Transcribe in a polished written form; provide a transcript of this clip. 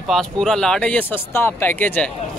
पास पूरा लाट है, ये सस्ता पैकेज है।